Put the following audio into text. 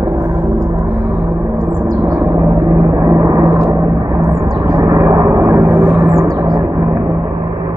(no speech)